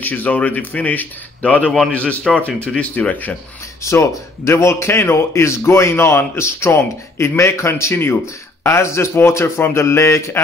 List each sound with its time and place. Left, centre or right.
0.0 s speech: left
3.8 s a man's voice: left